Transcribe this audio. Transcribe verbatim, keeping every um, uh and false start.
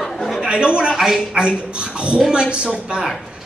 I don't want to, I, I hold myself back.